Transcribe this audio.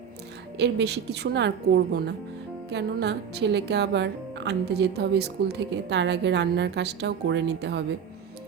এর বেশি কিছু না আর করব না, কেননা ছেলেকে আবার আনতে যেতে হবে স্কুল থেকে, তার আগে রান্নার কাজটাও করে নিতে হবে।